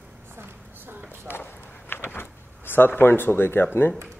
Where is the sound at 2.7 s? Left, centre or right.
Left.